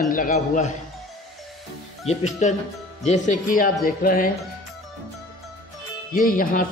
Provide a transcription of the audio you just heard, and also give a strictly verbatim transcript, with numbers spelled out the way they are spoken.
लगा हुआ है। ये पिस्टन जैसे कि आप देख रहे हैं, ये यहाँ।